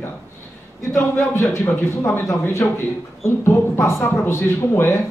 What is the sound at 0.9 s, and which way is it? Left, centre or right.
A woman's voice, left.